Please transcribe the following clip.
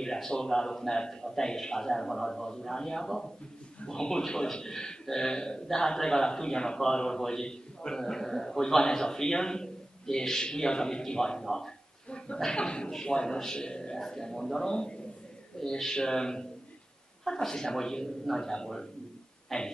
Szolgálok, mert a teljes ház el van adva az Urániába. Úgyhogy, de hát legalább tudjanak arról, hogy van ez a film, és mi az, amit kihagynak. Sajnos ezt kell mondanom. És hát azt hiszem, hogy nagyjából ennyi.